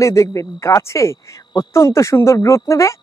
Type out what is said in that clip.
দেখবেন গাছে অত্যন্ত সুন্দর গ্রোথ নেবে।